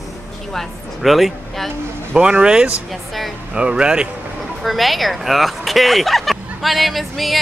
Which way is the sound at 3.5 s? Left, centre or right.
Centre.